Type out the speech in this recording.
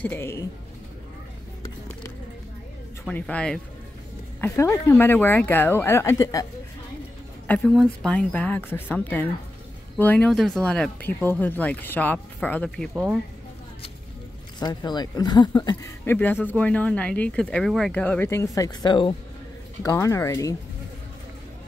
Today. 25. I feel like no matter where I go, everyone's buying bags or something. Well, I know there's a lot of people who like shop for other people. So I feel like maybe that's what's going on, 90, because everywhere I go, everything's like so gone already.